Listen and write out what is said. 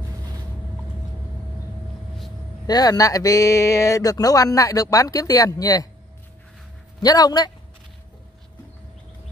Thế là lại vì được nấu ăn lại được bán kiếm tiền nhỉ. Nhất ông đấy.